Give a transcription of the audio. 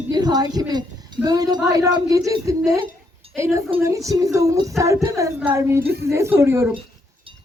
Bir hakimi böyle bayram gecesinde en azından içimize umut serpemezler miydi, size soruyorum.